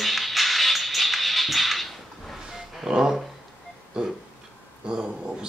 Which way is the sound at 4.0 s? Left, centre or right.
Centre.